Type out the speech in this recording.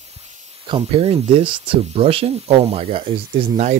Comparing this to brushing, oh my god, it's night